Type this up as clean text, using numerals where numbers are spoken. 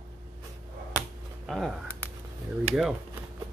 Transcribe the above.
Ah, there we go.